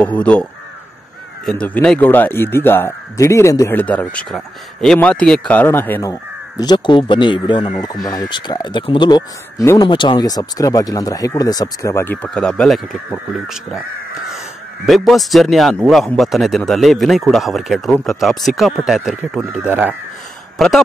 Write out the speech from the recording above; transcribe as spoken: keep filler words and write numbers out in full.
ಬಹುದು ಎಂದು ವಿನಯ್ ಗೌಡ ಇದೀಗ ದಿಢೀರೆಂದು ಹೇಳಿದ್ದಾರೆ ವೀಕ್ಷಕರ. ಈ ಮಾತಿಗೆ ಕಾರಣ ಏನು? ನಿಜಕ್ಕೂ ಬನ್ನಿ ಈ ವಿಡಿಯೋನ ನೋಡ್ಕೊಂಬೋಣ ವೀಕ್ಷಕರ. ಇದಕ್ಕೆ ಮೊದಲು ನೀವು ನಮ್ಮ ಚಾನಲ್ಗೆ ಸಬ್ಸ್ಕ್ರೈಬ್ ಆಗಿಲ್ಲ ಅಂದ್ರೆ ಹೇಗೆ ಕೂಡಲೇ ಸಬ್ಸ್ಕ್ರೈಬ್ ಆಗಿ ಪಕ್ಕದ bell icon click ಮಾಡ್ಕೊಳ್ಳಿ ವೀಕ್ಷಕರ. ಬಿಗ್ ಬಾಸ್ ಜರ್ನಿಯ ನೂರ ಒಂಬತ್ತನೇ ದಿನದಲ್ಲಿ ವಿನಯ್ ಕೂಡ ಅವರಿಗೆ ಡ್ರೋನ್ ಪ್ರತಾಪ್ ಸಿಕ್ಕಾಪಟ್ಟೆ ತಿರುಗೇಟು ನೀಡಿದ್ದಾರೆ. ಪ್ರತಾಪ್.